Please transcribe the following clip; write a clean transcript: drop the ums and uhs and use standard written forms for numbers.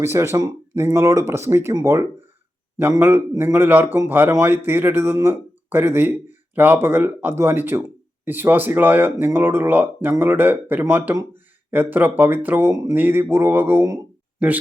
സുവിശേഷം നിങ്ങളോട് പ്രസംഗിക്കുമ്പോൾ ഞങ്ങൾ നിങ്ങളിലാർക്കും ഭാരമായി തീരരുതെന്ന് കരുതി രാപകൽ അധ്വാനിച്ചു. വിശ്വാസികളായ നിങ്ങളോടുള്ള ഞങ്ങളുടെ പെരുമാറ്റം എത്ര പവിത്രവും നീതിപൂർവകവും.